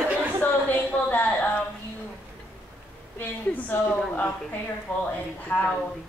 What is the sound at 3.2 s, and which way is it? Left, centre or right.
A woman's voice, left.